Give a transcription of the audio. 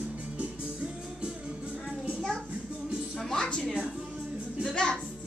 Mommy, look. I'm watching you. You're the best.